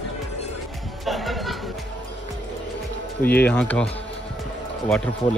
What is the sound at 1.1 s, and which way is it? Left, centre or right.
Chatter, centre.